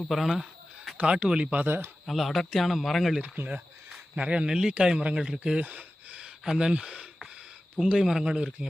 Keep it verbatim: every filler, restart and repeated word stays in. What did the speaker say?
சூப்பரான காட்டு வழி பாதை, நல்ல அடர்த்தியான மரங்கள் இருக்குங்க. நிறையா நெல்லிக்காய் மரங்கள் இருக்குது. அண்ட் then புங்கை மரங்களும் இருக்குங்க.